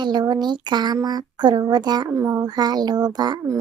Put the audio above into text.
లోని కామ, క్రోధ, మోహ, లోభ,